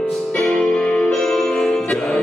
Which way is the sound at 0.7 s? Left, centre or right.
Left.